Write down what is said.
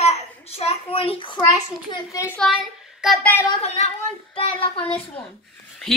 Track when he crashed into the finish line. Got bad luck on that one, bad luck on this one.